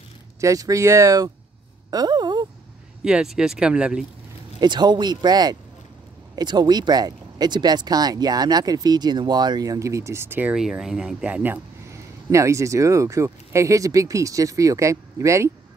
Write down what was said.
Just for you. Oh. Yes, yes, come, lovely. It's whole wheat bread. It's whole wheat bread. It's the best kind. Yeah, I'm not going to feed you in the water, you know, give you dysentery or anything like that. No. No, he says, ooh, cool. Hey, here's a big piece just for you, okay? You ready?